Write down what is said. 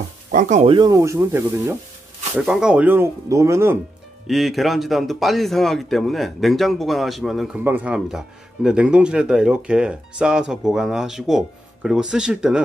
꽝꽝 얼려 놓으시면 되거든요. 꽝꽝 얼려 놓으면은 이 계란지단도 빨리 상하기 때문에 냉장 보관하시면은 금방 상합니다. 근데 냉동실에다 이렇게 쌓아서 보관하시고, 그리고 쓰실 때는